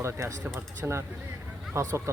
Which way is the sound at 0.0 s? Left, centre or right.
Right.